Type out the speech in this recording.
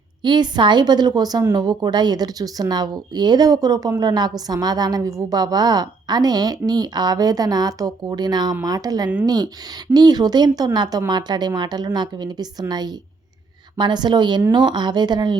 ఈ సాయి బదులు కోసం నువ్వు కూడా ఎదురు చూస్తున్నావు. ఏదో ఒక రూపంలో నాకు సమాధానం ఇవ్వు బాబా అనే నీ ఆవేదనతో కూడిన ఆ మాటలన్నీ నీ హృదయంతో నాతో మాట్లాడే మాటలు నాకు వినిపిస్తున్నాయి. మనసులో ఎన్నో ఆవేదనలు.